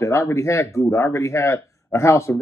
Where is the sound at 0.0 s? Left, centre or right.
Left.